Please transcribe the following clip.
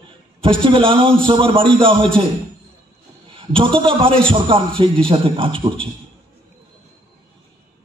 Festival allowance আবার বাড়িয়ে দেওয়া হয়েছে। যতটা পারে সরকার সেই দিশাতে কাজ করছে।